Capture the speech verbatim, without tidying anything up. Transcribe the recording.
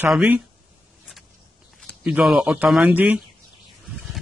Xavi. Idolo Otamendi.